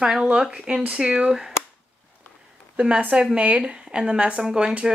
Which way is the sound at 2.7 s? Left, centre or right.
Right.